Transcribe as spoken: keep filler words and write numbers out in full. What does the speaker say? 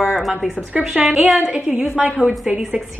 monthly subscription. And if you use my code Sadie sixteen,